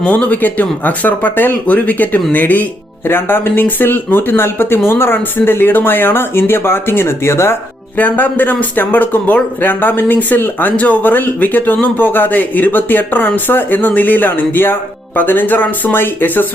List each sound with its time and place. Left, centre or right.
0.0 s speech: left
7.9 s speech: left